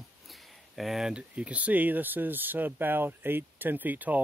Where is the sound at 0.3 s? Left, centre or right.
Centre.